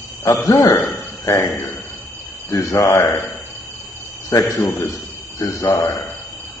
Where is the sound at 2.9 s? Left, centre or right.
Left.